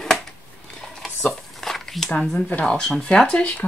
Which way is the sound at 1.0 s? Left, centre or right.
Centre.